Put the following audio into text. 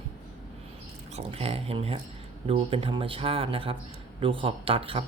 ของแท้เห็นไหมฮะดูเป็นธรรมชาตินะครับ ดูขอบตัดครับ